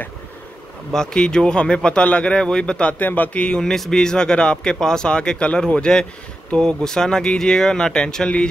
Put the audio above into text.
बाकी जो हमें पता लग रहा है वही बताते हैं। बाकी 19-20 अगर आपके पास आके कलर हो जाए तो गुस्सा ना कीजिएगा, ना टेंशन लीजिए।